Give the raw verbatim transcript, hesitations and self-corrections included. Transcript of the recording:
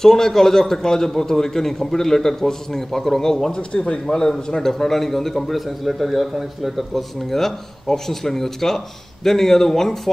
Sona college of technology பொறுத்த வரைக்கும் நீங்கள் computer related courses நீங்கள் பார்க்குறவங்க one sixty five மேலே இருந்துச்சுன்னா டெஃபினட்டாக நீங்கள் வந்து computer science related, electronics related courses நீங்கள் ஆப்ஷன்ஸில் நீங்கள் வச்சுக்கலாம். தென் நீங்கள் அது ஒன்.